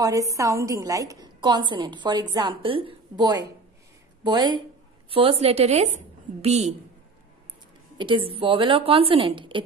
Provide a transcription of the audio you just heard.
Or is sounding like consonant. For example, boy. Boy, first letter is B. It is vowel or consonant? It